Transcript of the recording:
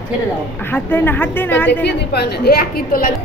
হাত দেয় না, হাত দেয় না, হাত দেয় না। একই তোলা।